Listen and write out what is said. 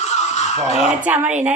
এই হচ্ছে আমার।